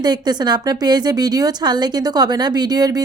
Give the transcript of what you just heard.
দেখতেছেন, আপনার পেজে ভিডিও ছাড়লে কিন্তু হবে না, ভিডিওর।